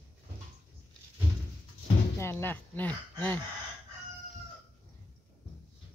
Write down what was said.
Nè nè nè nè.